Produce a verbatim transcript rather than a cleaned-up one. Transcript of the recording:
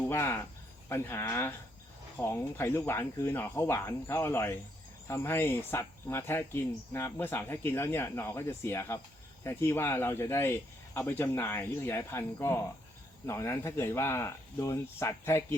ว่าปัญหา ของไผ่ลูกหวานคือหน่อเขาหวานเขาอร่อยทำให้สัตว์มาแทะกินนะครับเมื่อสัตว์แทะกินแล้วเนี่ยหน่อก็จะเสียครับแทนที่ว่าเราจะได้เอาไปจำหน่ายหรือขยายพันธุ์ก็หน่อนั้นถ้าเกิดว่าโดนสัตว์แทะกิน